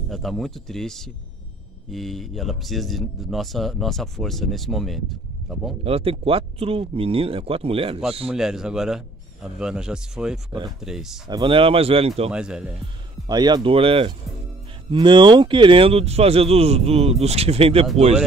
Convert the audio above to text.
Ela está muito triste e ela precisa de nossa força nesse momento, tá bom? Ela tem quatro meninas, quatro mulheres? Quatro mulheres, agora a Ivana já se foi, ficaram três. A Ivana era mais velha então? Mais velha, é. Aí a dor é... Não querendo desfazer dos que vêm depois,